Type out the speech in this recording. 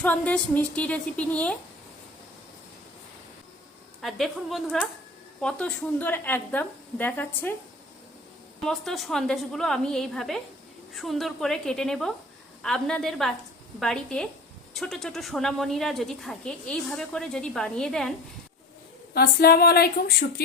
সন্দেশ মিষ্টি রেসিপি নিয়ে। আর দেখুন বন্ধুরা, কত সুন্দর একদম দেখাচ্ছে। সমস্ত সন্দেশগুলো আমি এইভাবে সুন্দর করে কেটে নেব। আপনাদের বাড়িতে ছোট ছোট সোনামণিরা যদি থাকে, এইভাবে করে যদি বানিয়ে দেন। আসসালামু আলাইকুম সুপ্রিয়।